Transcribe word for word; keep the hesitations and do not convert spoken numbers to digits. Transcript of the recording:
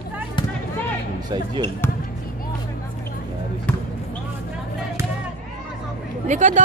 Inside yun. Yari sila. Likod.